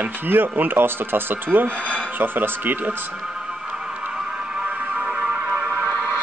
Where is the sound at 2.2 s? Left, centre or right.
Right.